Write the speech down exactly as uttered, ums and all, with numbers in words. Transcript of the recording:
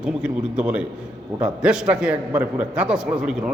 ধমকির বিরুদ্ধে বলে গোটা দেশটাকে একবারে পুরো কাদা ছড়াছড়ি করে।